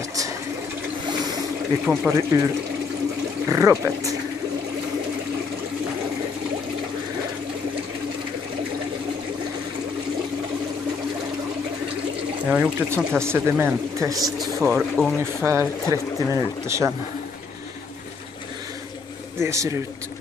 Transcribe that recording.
Vi pumpade ur rubbet. Jag har gjort ett sånt här sedimenttest för ungefär 30 minuter sedan. Det ser ut.